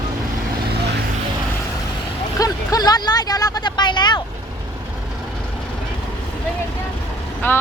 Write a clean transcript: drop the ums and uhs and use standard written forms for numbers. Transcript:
ขึ้นรถเลย เดี๋ยวเราก็จะไปแล้ว อ๋อ